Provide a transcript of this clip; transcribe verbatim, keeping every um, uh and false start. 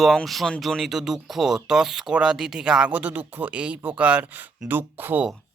দংশনজনিত দুঃখ, তস্করাদি থেকে আগত দুঃখ, এই প্রকার দুঃখ।